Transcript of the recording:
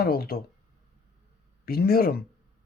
Oldu. Bilmiyorum.